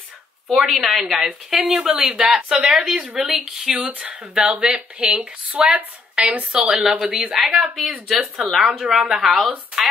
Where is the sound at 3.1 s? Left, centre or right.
Centre.